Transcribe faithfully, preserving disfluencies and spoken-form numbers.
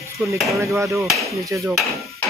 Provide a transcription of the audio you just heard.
उसको निकलने के बाद वो नीचे जो।